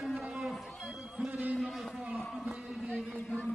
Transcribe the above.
Für den Läufer von der LG Region.